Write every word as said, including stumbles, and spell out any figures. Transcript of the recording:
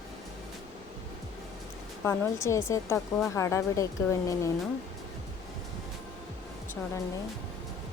పనులు చేసే తక్కువ, హడావిడి ఎక్కువండి నేను. చూడండి.